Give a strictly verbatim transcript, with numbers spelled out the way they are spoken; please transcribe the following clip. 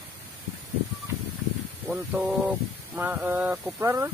Untuk uh, coupler.